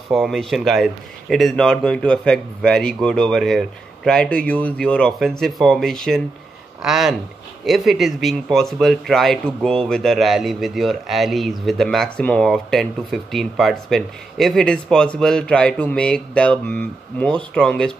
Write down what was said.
Formation, guys. It is not going to affect very good over here. Try to use your offensive formation, and if it is being possible, try to go with a rally with your allies with the maximum of 10 to 15 participants. If it is possible, try to make the most strongest.